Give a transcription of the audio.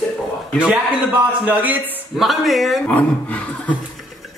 You know, Jack in the Box nuggets? My man.